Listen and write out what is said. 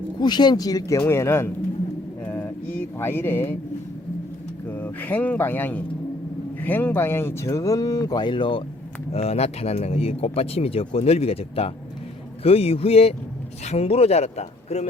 9cm일 경우에는 이 과일의 그 횡방향이 적은 과일로 나타나는 거예요. 이 꽃받침이 적고 넓이가 적다. 그 이후에 상부로 자랐다. 그러면